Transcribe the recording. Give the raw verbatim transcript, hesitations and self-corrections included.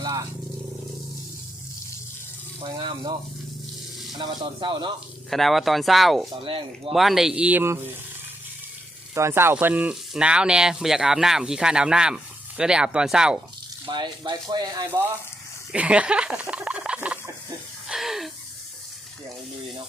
ล่า ควายงามเนาะ อันนั้นมาตอนเช้าเนาะ ขณะว่าตอนเช้า ตอนแรกนี่ บ้านได้อิ่ม ตอนเช้าเพิ่นหนาวแน่ไม่อยากอาบน้ำขี้ข้านอาบน้ำก็ได้อาบตอนเช้า ใบใบค่อยไอ้บอ เสียงลุยเนาะ